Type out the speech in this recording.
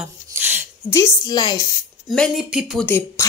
This life, many people dey.